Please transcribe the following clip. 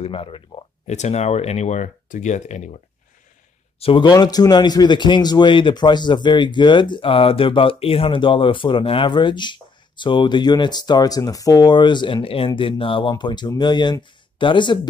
Matter anymore. It's an hour anywhere to get anywhere. So we're going to 293 the Kingsway. The prices are very good. They're about $800 a foot on average. So the unit starts in the fours and end in 1.2 million. That is a